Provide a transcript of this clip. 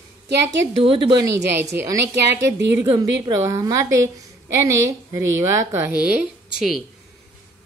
ક્યાંક એ ધોધ બની જાય છે અને ક્યાંક એ ધીર ગંભીર પ્રવાહ માટે એને રેવા કહે છે.